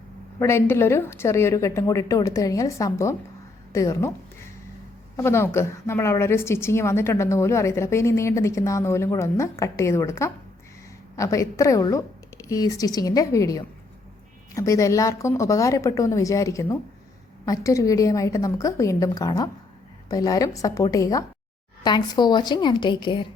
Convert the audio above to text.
ഇവിടെ എൻഡിലൊരു ചെറിയൊരു കെട്ടും കൂടി ഇട്ട് കൊടുത്തു കഴിഞ്ഞാൽ സംഭവം തീർന്നു. അപ്പോൾ നമുക്ക് നമ്മളവിടെ ഒരു സ്റ്റിച്ചിങ് വന്നിട്ടുണ്ടെന്ന് പോലും അറിയത്തില്ല. അപ്പോൾ ഇനി നീണ്ടു നിൽക്കുന്ന ആ നൂലും കൂടെ ഒന്ന് കട്ട് ചെയ്ത് കൊടുക്കാം. അപ്പോൾ ഇത്രയേ ഉള്ളൂ ഈ സ്റ്റിച്ചിങ്ങിന്റെ വീഡിയോ. അപ്പോൾ ഇതെല്ലാവർക്കും ഉപകാരപ്പെട്ടു എന്ന് വിചാരിക്കുന്നു. മറ്റൊരു വീഡിയോയുമായിട്ട് നമുക്ക് വീണ്ടും കാണാം. അപ്പോൾ എല്ലാവരും സപ്പോർട്ട് ചെയ്യുക. Thanks for watching and take care.